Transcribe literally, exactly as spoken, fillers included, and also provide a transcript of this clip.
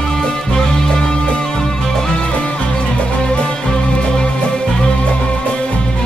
(no speech)